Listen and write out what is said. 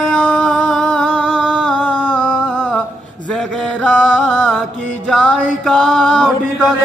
ज़हरा की जाई का।